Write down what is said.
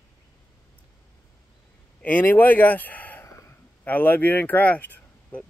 Anyway, guys, I love you in Christ. But